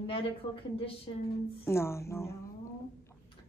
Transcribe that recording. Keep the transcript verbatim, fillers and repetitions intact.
Medical conditions? No, no. No.